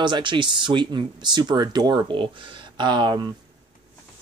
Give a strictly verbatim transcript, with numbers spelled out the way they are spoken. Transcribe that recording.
Was actually sweet and super adorable. Um,